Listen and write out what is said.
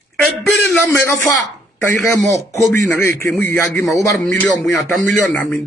E birin lanma e xa fa. Tan yi xɛ mɔ kobi naxee ke mu yagima, wo bara million muɲa, tan million na minden?